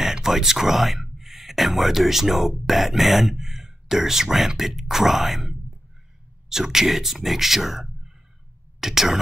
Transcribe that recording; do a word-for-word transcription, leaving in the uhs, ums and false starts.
Fights crime. And where there's no Batman, there's rampant crime. So kids, make sure to turn